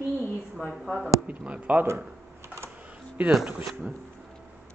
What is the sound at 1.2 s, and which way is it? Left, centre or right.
Speech, right.